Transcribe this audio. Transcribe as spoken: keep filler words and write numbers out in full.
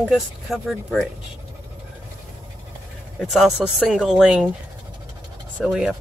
Longest covered bridge. It's also single lane, so we have